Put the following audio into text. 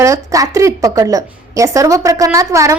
करत कात्रीत पकडलं. या सर्व प्रकरणात वारंवार.